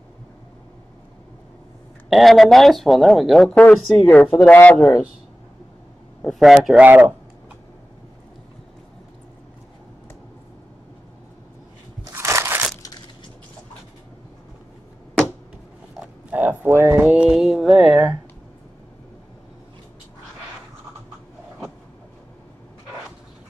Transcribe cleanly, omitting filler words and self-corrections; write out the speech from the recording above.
And a nice one. There we go. Corey Seager for the Dodgers. Refractor auto. Halfway there.